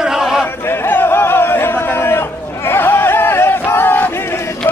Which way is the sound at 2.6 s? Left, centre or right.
Left.